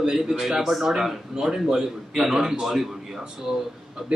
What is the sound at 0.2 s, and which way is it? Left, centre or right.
A man's voice, centre.